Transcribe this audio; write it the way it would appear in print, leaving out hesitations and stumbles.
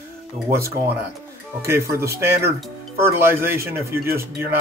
what's going on. Okay, for the standard fertilization, if you're not